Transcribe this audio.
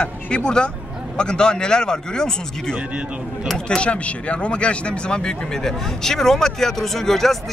Bir burada bakın daha neler var, görüyor musunuz, gidiyor. Muhteşem bir şehir. Yani Roma gerçekten bir zaman büyük bir medeniyet. Şimdi Roma tiyatrosunu göreceğiz.